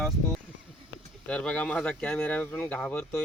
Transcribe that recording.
असतो. तर बघा, माझा कॅमेरा पण घाबरतोय.